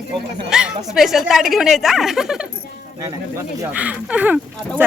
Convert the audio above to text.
Special ताट घेऊन यायचा.